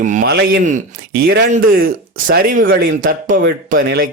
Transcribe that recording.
மலையின் இரண்டு சரிவுகளின் தட்பவெட்ப நிலை.